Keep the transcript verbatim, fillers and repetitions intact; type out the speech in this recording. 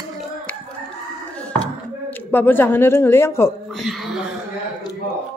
बाबा जाहोनो रोङोलै आंखौ।